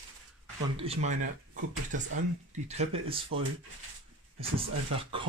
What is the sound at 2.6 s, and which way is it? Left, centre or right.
Speech, centre.